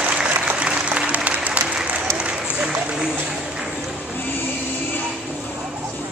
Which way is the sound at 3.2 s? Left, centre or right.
Centre.